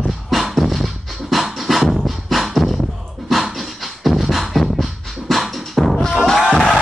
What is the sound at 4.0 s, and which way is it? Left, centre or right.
Music, centre.